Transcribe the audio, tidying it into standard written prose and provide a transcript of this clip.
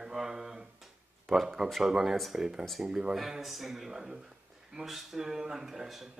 Párkapcsolatban élsz, vagy éppen szingli vagy? Én szingli vagyok. Most nem keresek.